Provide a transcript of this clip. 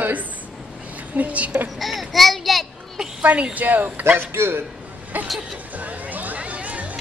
Funny joke. Funny joke. That's good.